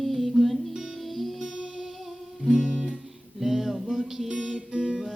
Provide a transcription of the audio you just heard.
กว่านี้ แล้วบ่คิดติว่